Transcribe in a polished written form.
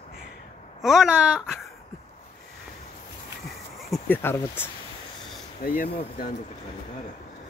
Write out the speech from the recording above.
Hola. هربت. هي ما وحده عندك.